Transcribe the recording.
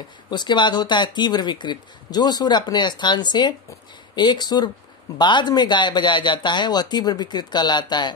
उसके बाद होता है तीव्र विकृत। जो सुर अपने स्थान से एक सुर बाद में गाया बजाया जाता है वह तीव्र विकृत कहलाता है।